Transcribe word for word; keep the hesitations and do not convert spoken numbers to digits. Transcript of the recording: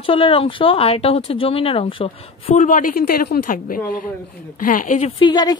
আঁচলের অংশ আর এটা হচ্ছে জমিনের অংশ। ফুল বডি কিন্তু এরকম থাকবে। হ্যাঁ, এই যে ফিগারে।